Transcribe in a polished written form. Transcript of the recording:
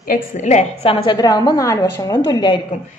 X അല്ലേ? സമചതുരമാകുമ്പോൾ നാല് വശങ്ങളും തുല്യമായിരിക്കും.